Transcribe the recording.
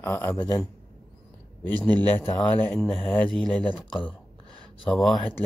أبدا بإذن الله تعالى. إن هذه ليلة القدر، صباحة.